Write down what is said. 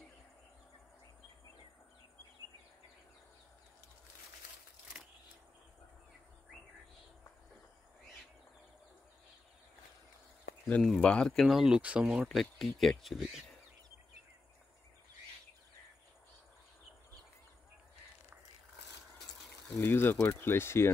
Then bark and all looks somewhat like teak actually. Leaves are quite fleshy.